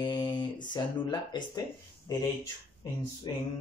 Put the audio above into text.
Se anula este derecho en